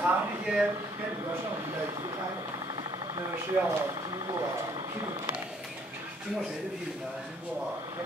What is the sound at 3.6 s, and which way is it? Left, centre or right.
Speech, right.